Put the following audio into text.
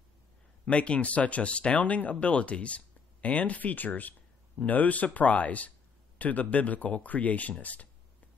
Making such astounding abilities and features no surprise to the biblical creationist.